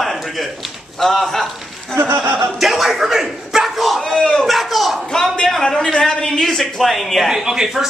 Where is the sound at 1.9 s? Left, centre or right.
Right.